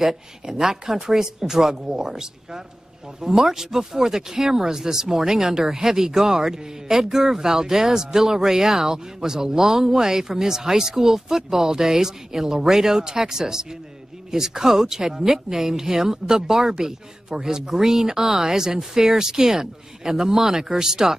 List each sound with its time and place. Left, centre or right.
0.6 s speech: centre
3.3 s speech: centre